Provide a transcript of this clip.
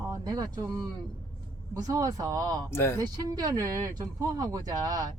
내가 좀 무서워서 네. 내 신변을 좀 보호하고자.